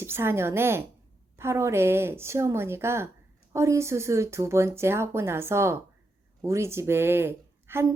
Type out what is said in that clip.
14년에 8월에 시어머니가 허리 수술 두 번째 하고 나서 우리 집에 한